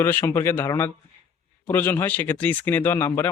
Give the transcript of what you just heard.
সম্পর্কে ধারণা প্রয়োজন হয় সেক্ষেত্রে স্ক্রিনে দেওয়া নাম্বারে।